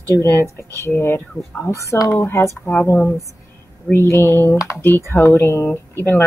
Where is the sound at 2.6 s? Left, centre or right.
Left.